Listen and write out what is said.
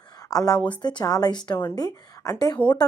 అలా వస్తే చాలా ఇష్టం అండి. అంటే హోటల్.